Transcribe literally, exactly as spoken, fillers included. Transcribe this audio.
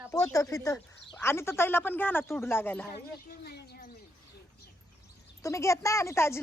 पोत फित आणि तर ताईला पण घ्या ना तोडू लागायला. तुम्ही घेत नाही आणि ताजी.